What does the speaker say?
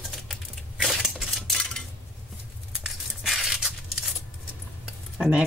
And they're